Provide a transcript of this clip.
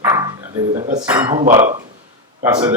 అదేవిధంగా సింహం వారు కాస్త.